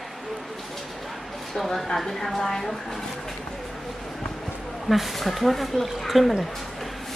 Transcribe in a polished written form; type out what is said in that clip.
ส่งหลักฐานไปทางไลน์แล้วค่ะ มาขอโทษนะลูกขึ้นมาเลย